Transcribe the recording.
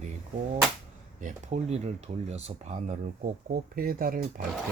그리고 폴리를 돌려서 바늘을 꽂고 페달을 밟게.